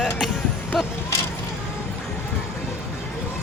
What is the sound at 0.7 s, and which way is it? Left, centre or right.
Speech, centre.